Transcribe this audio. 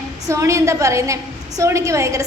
Sony എന്താ പറയുന്നേ? Sonic ഭയങ്കര